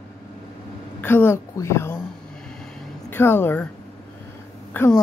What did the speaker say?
Colloquial. Color.